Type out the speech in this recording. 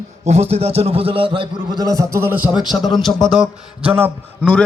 উপস্থিত আছেন রায়পুর উপজেলা ছাত্রদলের সাবেক সাধারণ সম্পাদক জনাব নূরে।